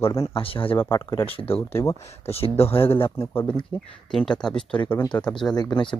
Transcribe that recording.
করবেন, 80,000 বার পাঠ করে এটা সিদ্ধ করতে হইব। তো সিদ্ধ হয়ে গেলে আপনি করবেন কি, তিনটা তাবিজ তৈরি করবেন। তো তাবিজগুলো লিখবেন হচ্ছে।